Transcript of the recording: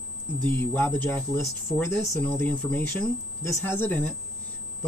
The Wabbajack list for this and all the information, this has it in it.